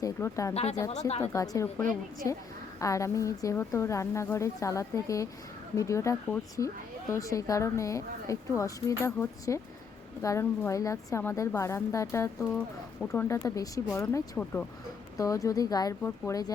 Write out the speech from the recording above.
সেগুলো টানতে যাচ্ছে, তো গাছের উপরে উঠছে। আর আমি যেহেতু রান্নাঘরের চালা থেকে ভিডিওটা করছি, তো সেই কারণে একটু অসুবিধা হচ্ছে, কারণ ভয় লাগছে। আমাদের বারান্দাটা তো উঠোনটা তো বেশি বড় নয়, ছোটো, তো যদি গায়ের উপর পড়ে যায়।